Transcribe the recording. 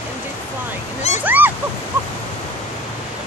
And did flying. And then there's.